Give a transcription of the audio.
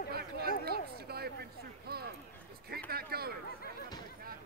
Backline rucks today have been superb. Let's keep that going.